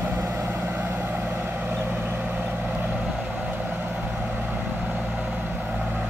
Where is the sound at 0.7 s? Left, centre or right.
Right.